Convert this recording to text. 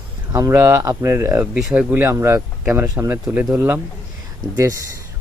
আমরা আপনার বিষয়গুলি আমরা ক্যামেরার সামনে তুলে ধরলাম। দেশ।